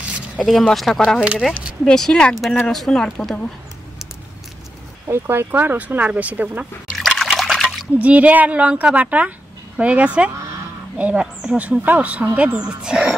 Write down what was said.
এদিকে মশলা করা হয়ে যাবে। বেশি লাগবে না রসুন, অল্প দেবো। এই কয়েক কোয়া রসুন, আর বেশি দেবো না। জিরে আর লঙ্কা বাটা হয়ে গেছে, এবার রসুনটা ওর সঙ্গে দিয়ে দিচ্ছি।